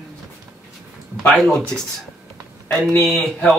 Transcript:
Biologist ɛne health.